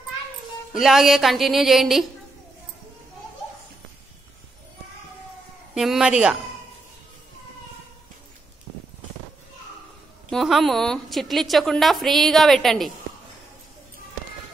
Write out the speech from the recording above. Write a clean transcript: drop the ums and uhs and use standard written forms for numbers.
ఇలాగే కంటిన్యూ చేయండి నెమ్మదిగా. మొహము చిట్లిచ్చకుండా ఫ్రీగా పెట్టండి.